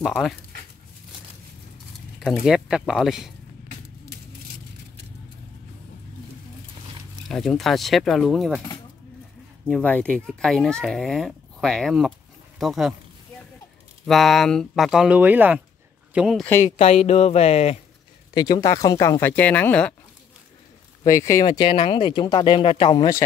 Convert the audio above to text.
Bỏ này. Cành ghép cắt bỏ đi. Chúng ta xếp ra luống như vậy. Như vậy thì cái cây nó sẽ khỏe mọc tốt hơn. Và bà con lưu ý là khi cây đưa về thì chúng ta không cần phải che nắng nữa. Vì khi mà che nắng thì chúng ta đem ra trồng nó sẽ